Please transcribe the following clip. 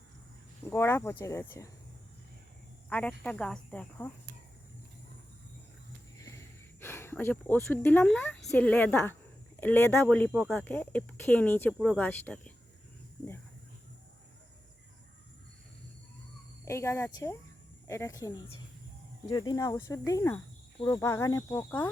গড়া পচে গেছে। আর একটা গাছ দেখো, ওই যে ওষুধ দিলাম না, সে লেদা লেদা বলি পোকাকে, খেয়ে নিয়েছে পুরো গাছটাকে। দেখো এই গাছ আছে, এটা খেয়ে নিয়েছে। যদি না ওষুধ দিই না, পুরো বাগানে পোকা।